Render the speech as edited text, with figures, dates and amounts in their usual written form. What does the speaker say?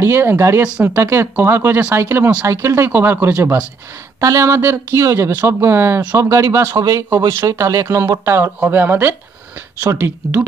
গাড়িটাকে কভার করেছে সাইকেল এবং সাইকেলটাকে কভার করেছে বাসে। তাহলে আমাদের কি হয়ে যাবে? সব গাড়ি বাস হবেই অবশ্যই। তাহলে 1 নম্বরটা হবে আমাদের সঠিক।